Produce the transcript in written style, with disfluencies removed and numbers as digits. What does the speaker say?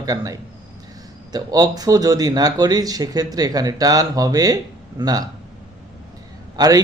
দরকার নাই। তো ওয়াকফ যদি না করি সেক্ষেত্রে এখানে টান হবে না। আর এই